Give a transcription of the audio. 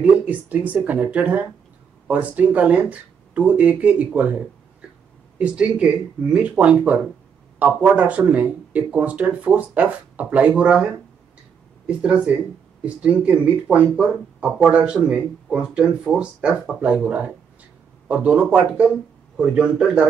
Radial string से connected है और स्ट्रिंग का लेंथ 2a के इक्वल है। स्ट्रिंग के मिड पॉइंट पर अपवर्ड डायरेक्शन में एक constant force F apply हो रहा है। इस तरह से स्ट्रिंग के मिड पॉइंट पर अपवर्ड डायरेक्शन में constant force F apply हो रहा है और दोनों पार्टिकल हॉरिजॉन्टल।